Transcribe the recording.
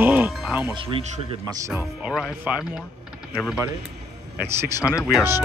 Oh, I almost re-triggered myself. All right, 5 more, everybody. At 600, we are